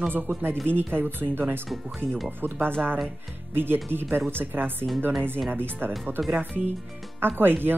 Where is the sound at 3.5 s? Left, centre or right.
Right.